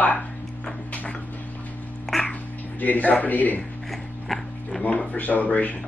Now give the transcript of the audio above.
JD's up and eating. A moment for celebration.